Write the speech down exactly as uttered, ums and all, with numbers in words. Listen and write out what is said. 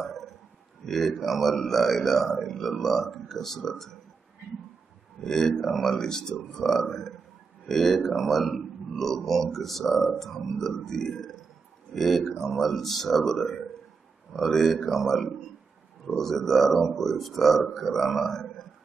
है, एक अमल ला इलाहा इल्लल्लाह की कसरत है, एक अमल इस्तिग़फ़ार है, एक अमल लोगों के साथ हमदर्दी है, एक अमल सब्र है और एक अमल रोज़ेदारों को इफ्तार कराना है।